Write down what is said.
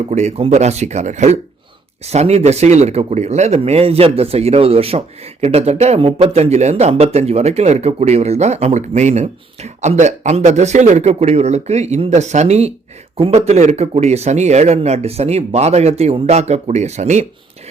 இருக்கக்கூடிய கும்பராசிக்காரர்கள் சனி திசையில் இருக்கக்கூடியவர்கள், இந்த மேஜர் திசை 20 வருஷம் கிட்டத்தட்ட 35லேருந்து 55 வரைக்கும் இருக்கக்கூடியவர்கள் தான் நம்மளுக்கு மெயின். அந்த அந்த திசையில் இருக்கக்கூடியவர்களுக்கு இந்த சனி, கும்பத்தில் இருக்கக்கூடிய சனி, ஏழன் நாட்டு சனி, பாதகத்தை உண்டாக்கக்கூடிய சனி.